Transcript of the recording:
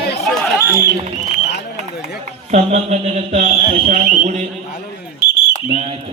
सन्मान करण्याकरता प्रशांत गुडे. मॅच.